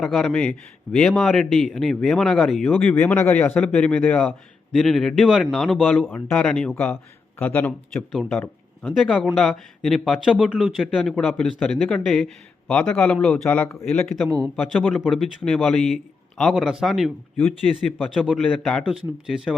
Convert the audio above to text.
ప్రకారమే వేమారెడ్డి అని వేమన గారి, యోగి వేమన గారి అసలు పేరు మీద దీనిని రెడ్డివారి నానుబాలు అంటారని ఒక కథనం చెప్తూ ఉంటారు. అంతేకాకుండా దీన్ని పచ్చబొట్లు చెట్టు అని కూడా పిలుస్తారు. ఎందుకంటే పాతకాలంలో చాలా ఏళ్ల క్రితము పచ్చబొట్లు పొడిపించుకునే వాళ్ళు ఈ ఆకు రసాన్ని యూజ్ చేసి పచ్చబొట్లు లేదా టాటూస్ని చేసేవారు.